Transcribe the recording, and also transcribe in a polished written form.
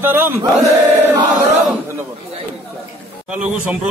সংখ্যালঘু।